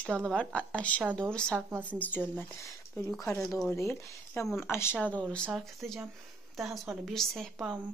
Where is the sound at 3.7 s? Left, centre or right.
Left.